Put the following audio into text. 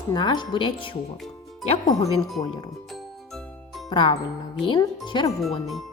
Наш бурячок. Якого він кольору? Правильно, він червоний.